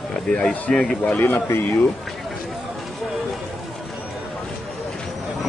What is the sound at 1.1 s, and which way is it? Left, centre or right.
Speech, left.